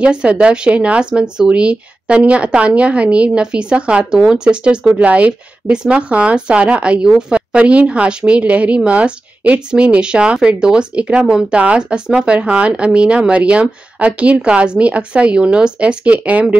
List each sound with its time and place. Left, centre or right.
0.0 s speech: centre